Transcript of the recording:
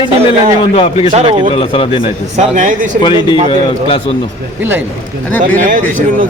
ಮೇಲೆ ನೀವೊಂದು application ಹಾಕಿದ್ರಲ್ಲ sir, ಅದೇನಾಯ್ತು? Sir, ನ್ಯಾಯಾಧೀಶರಿಗೆ class 1. ಇಲ್ಲ ಇಲ್ಲ. ಸರ್, ನ್ಯಾಯಾಧೀಶರು.